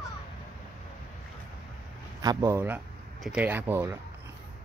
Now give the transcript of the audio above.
Apple đó, cái cây apple đó.